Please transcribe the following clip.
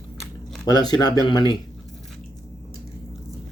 Walang sinabi ang mani.